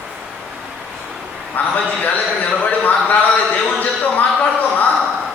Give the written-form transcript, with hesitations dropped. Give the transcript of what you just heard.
మన మధ్య వేళ ఇక్కడ నిలబడి మాట్లాడాలి, దేవుని చేత్తో మాట్లాడుతున్నా.